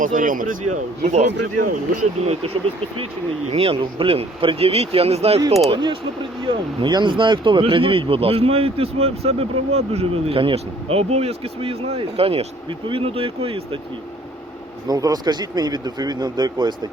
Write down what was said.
Ознайомитися. Пред'явлю. Будь ласка. Пред'явлю. Ви що думаєте, що без посвідчення є? Ні, ну блін, пред'явіть, я не знаю, хто ви. Звісно, пред'явлю. Ну я не знаю, хто ви, пред'явіть, будь ласка. Ви ж маєте в себе права дуже великі. Звісно. А обов'язки свої знаєте? Звісно. Відповідно до якої статті? Ну розкажіть мені відповідно до якої статті.